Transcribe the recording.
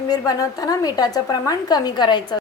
बनवताना मिठाचं प्रमाण कमी करायचं.